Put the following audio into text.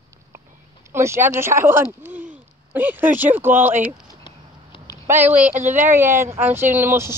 You have to try one. Chip quality. By the way, at the very end, I'm saving the most.